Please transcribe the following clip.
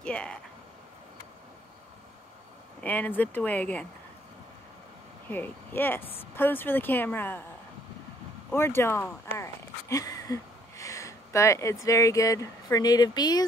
Yeah. And it zipped away again. Here, yes, pose for the camera. Or don't, all right. But it's very good for native bees.